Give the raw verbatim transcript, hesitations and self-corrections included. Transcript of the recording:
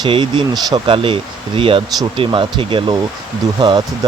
সেই দিন সকালে রিয়াদ ছুটে মাঠে গেল, দুহাত।